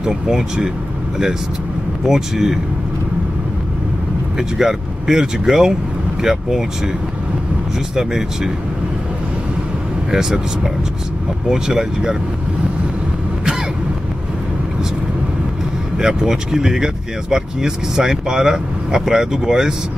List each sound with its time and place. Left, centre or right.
0.0 s speech: centre
2.0 s speech: centre
4.4 s speech: centre
7.9 s speech: centre
10.1 s speech: centre
16.0 s speech: centre